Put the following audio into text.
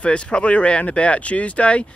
It's probably around about Tuesday.